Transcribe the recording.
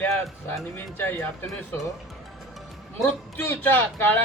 जाणवींच्या यातनेसह मृत्यूच्या काळ्या.